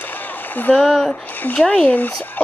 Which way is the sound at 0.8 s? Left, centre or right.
Centre.